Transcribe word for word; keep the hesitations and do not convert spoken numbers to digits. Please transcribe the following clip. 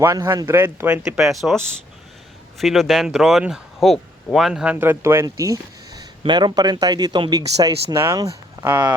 one hundred twenty pesos. Philodendron Hope, one hundred twenty. Meron pa rin tayo ditong big size ng uh,